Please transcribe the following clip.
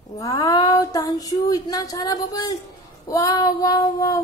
वाह तांशु, इतना सारा बबल्स, वाह वाह वाह।